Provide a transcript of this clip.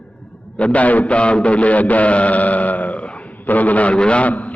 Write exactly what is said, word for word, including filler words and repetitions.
ரெண்டாயிரத்தி ஆண்டுல பிறந்த நாள் விழா.